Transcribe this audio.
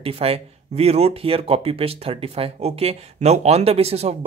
35. We wrote here copy paste 35. Okay, now on the basis of